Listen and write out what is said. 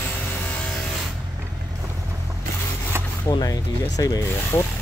Phone này thì sẽ xây bởi Ford.